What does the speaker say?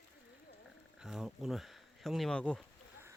아, 오늘 형님하고.